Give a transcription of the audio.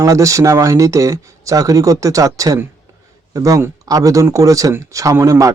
বাংলাদেশ সেনাবাহিনীতে চাকরি করতে চাচ্ছেন এবং আবেদন করেছেন সামনে মার্চ।